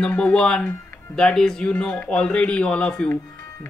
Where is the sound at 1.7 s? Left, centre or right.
Left.